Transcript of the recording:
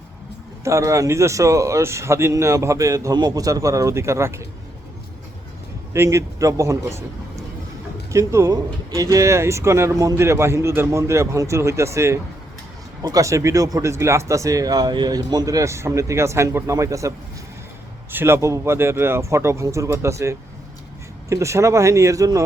তার নিজস্ব স্বাধীনভাবে ধর্ম প্রচার করার অধিকার রাখে, ইঙ্গিতটা বহন করছে। কিন্তু এই যে ইস্কনের মন্দিরে বা হিন্দুদের মন্দিরে ভাঙচুর হইতেছে, প্রকাশ্যে ভিডিও ফুটেজগুলো আসতেছে, মন্দিরের সামনে থেকে সাইনবোর্ড নামাইতেছে, শ্রীল প্রভুপাদের ফটো ভাঙচুর করতেছে, কিন্তু সেনাবাহিনী এর জন্য।